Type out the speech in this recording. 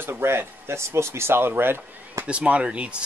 The red. That's supposed to be solid red. This monitor needs